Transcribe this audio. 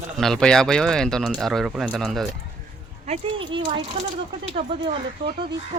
40 50 ఎంత ఉంది, 60 రూపాయలు ఎంత ఉంది అది. అయితే ఈ వైట్ కలర్ ఒకటి డబ్బు తేవాలి, ఫోటో తీసుకో.